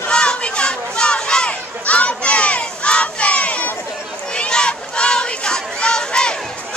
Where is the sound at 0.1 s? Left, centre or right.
Centre.